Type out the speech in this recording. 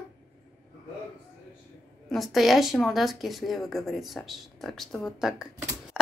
Настоящие молдавские сливы, говорит Саша. Так что вот так.